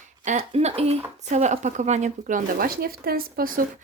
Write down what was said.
No i całe opakowanie wygląda właśnie w ten sposób.